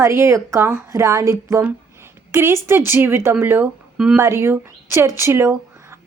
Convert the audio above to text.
మరియ యొక్క రాణిత్వం క్రీస్తు జీవితంలో మరియు చర్చిలో.